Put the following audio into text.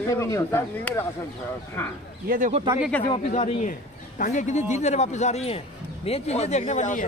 भी नहीं होता। हाँ। ये देखो टांगे कैसे वापस आ रही हैं, टांगे कितनी धीरे धीरे वापस आ रही हैं। मेन चीज ये देखने वाली है।